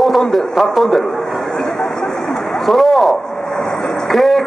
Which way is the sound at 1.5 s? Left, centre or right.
Centre.